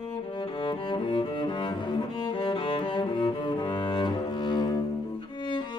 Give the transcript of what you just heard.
(no speech)